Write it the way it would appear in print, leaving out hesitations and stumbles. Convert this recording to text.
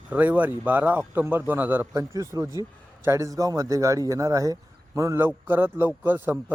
रविवारी 12 ऑक्टोंबर 2025 रोजी चाळीसगावमध्ये गाडी येणार आहे, म्हणून लवकरात लवकर संपर्क.